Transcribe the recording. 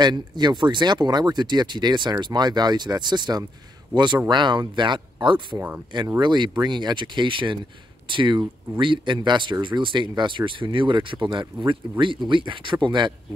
And, you know, for example, when I worked at DFT Datacenters, my value to that system was around that art form and really bringing education to investors, real estate investors who knew what a triple net